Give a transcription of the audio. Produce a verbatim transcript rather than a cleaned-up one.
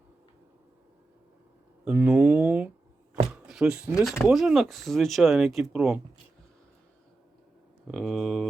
Ну, щось не схоже на звичайний кітпром. Е,